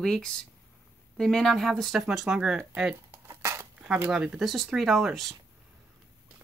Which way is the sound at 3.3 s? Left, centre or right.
Right.